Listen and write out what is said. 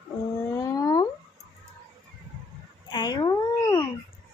ওম, এই ওম।